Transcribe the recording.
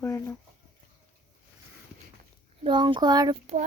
করে নাও। রং করার পর।